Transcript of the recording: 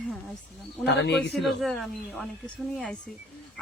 হ্যাঁ, আইছিলাম। ওনারা কইছিল যে আমি অনেক কিছু নিয়ে আইছি।